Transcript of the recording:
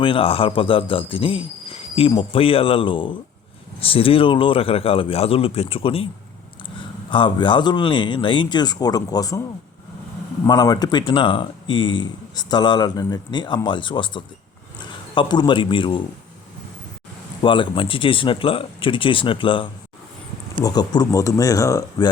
ఆహార పదార్థాలు తిని ఈ 30 ఏళ్లలో శరీరంలో రకరకాల వ్యాధులను పెంచుకొని ఆ వ్యాధుల్ని నయం చేసుకోవడం కోసం మనం అట్టి పెట్టిన ఈ స్థలాలన్నింటినీ అమ్మాల్సి వస్తుంది. అప్పుడు మరి మీరు వాళ్ళకి మంచి చేసినట్లా, చెడు చేసినట్లా? ఒకప్పుడు మధుమేహ.